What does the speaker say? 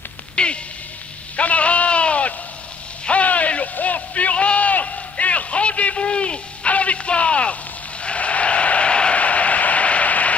Camarades, Heil au Führer et rendez-vous à la victoire!